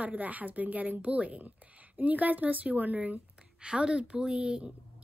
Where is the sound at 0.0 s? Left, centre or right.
Right.